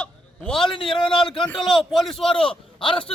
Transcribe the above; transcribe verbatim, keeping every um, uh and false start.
వాళ్ళని ఇరవై నాలుగు గంటల్లో పోలీసు వారు అరెస్టు.